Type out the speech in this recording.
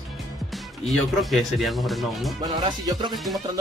Y yo creo que sería el mejor snow, ¿no? Bueno, ahora sí, yo creo que estoy mostrando.